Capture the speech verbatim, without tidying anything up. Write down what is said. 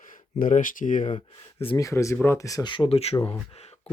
Нарешті я зміг розібратися, що до чого.